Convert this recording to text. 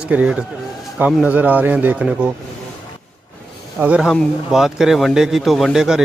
के रेट कम नज़र आ रहे हैं देखने को। अगर हम बात करें वनडे की तो वनडे का।